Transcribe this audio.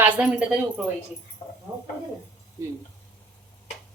5-10 मिनिटं तरी उकळवायची. हो, उकळू दे ना. हम्म.